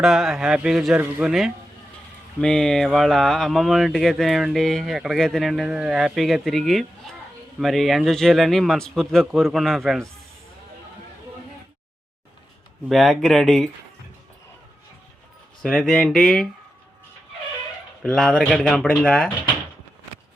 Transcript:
హ్యాపీగా జరుపుకుని మీ వాళ్ళ అమ్మమ్మ ఇంటికి అయితేనేమండి, ఎక్కడికైతేనేమండి, హ్యాపీగా తిరిగి మరి ఎంజాయ్ చేయాలని మనస్ఫూర్తిగా కోరుకున్నాను friends. Bag ready. Sunitha, ఏంటి పిల్ల ఆధార్ కార్డు కనపడిందా?